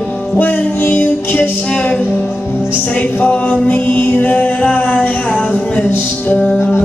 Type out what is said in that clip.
When you kiss her, say for me that I have missed her.